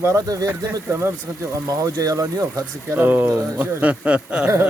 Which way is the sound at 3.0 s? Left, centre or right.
Right.